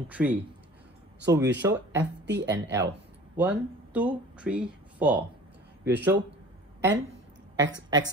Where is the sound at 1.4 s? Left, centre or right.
Right.